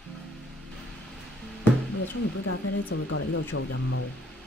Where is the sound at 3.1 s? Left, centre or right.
Left.